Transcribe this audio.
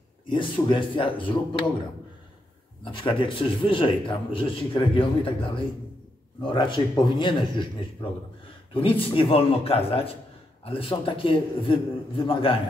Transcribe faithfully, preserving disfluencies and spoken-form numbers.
Jest sugestia, zrób program. Na przykład jak chcesz wyżej, tam rzecznik regionu i tak dalej, no raczej powinieneś już mieć program. Tu nic nie wolno kazać, ale są takie wy- wymagania.